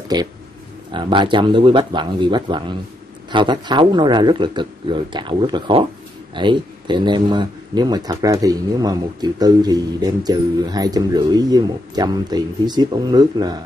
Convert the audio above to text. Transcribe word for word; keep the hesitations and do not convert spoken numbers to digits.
Kẹp, à, ba trăm đối với bách vặn, vì bách vặn thao tác tháo nó ra rất là cực rồi cạo rất là khó. Đấy, thì anh em nếu mà thật ra thì nếu mà một triệu tư thì đem trừ hai trăm rưỡi với một trăm tiền phí ship ống nước là.